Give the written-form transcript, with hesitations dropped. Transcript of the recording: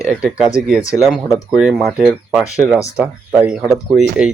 একটা কাজে গিয়েছিলাম, হঠাৎ করে মাঠের পাশের রাস্তা, তাই হঠাৎ করে এই।